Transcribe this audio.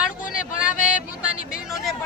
બાળકોને ભણાવે, પોતાની બહેનોને.